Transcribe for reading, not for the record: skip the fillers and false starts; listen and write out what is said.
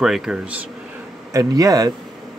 Breakers. And yet,